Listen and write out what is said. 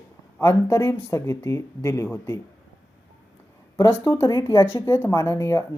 अंतरिम स्थगिती दिली होती. प्रस्तुत रीट याचिकेत माननीय.